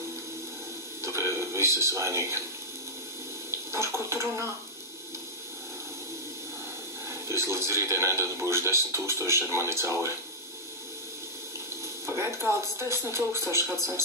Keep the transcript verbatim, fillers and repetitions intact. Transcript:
Tu pie visa esi vainīga. Par ko tu runā? Ja es līdz rītdienai nedabūšu desmit tūkstoši, tad mani cauri. Pagaid, kādus desmit tūkstoši, kāds.